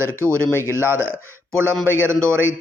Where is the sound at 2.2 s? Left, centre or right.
Right.